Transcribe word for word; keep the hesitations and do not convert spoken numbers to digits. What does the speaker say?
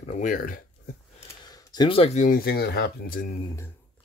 Kind of weird. Seems like the only thing that happens in